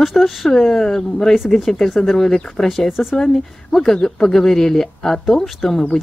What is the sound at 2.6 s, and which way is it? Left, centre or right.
Speech, centre.